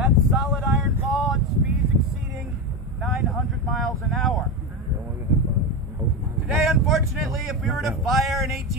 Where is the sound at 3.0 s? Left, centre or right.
Centre.